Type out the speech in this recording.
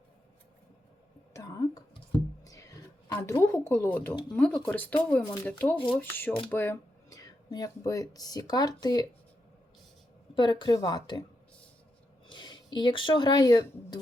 Так. А другу колоду ми використовуємо для того, щоб, ну, якби ці карти перекривати. І якщо грає